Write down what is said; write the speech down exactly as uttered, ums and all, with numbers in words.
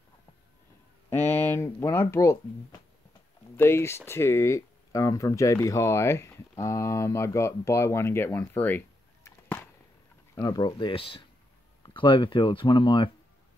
And when I brought these two um, from J B Hi, um, I got buy one and get one free. And I brought this Cloverfield. It's one of my